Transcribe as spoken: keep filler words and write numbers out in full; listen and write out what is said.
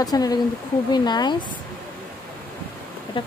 পাচ্ছেন, এটা কিন্তু খুবই নাইস। এটা।